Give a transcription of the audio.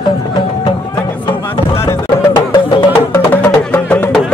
Thank you so much. That is.